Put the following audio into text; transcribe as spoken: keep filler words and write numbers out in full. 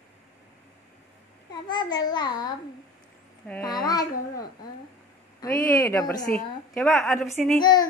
Papa belum. Eh. Papa belum. Wih, udah bersih. Coba adep sini.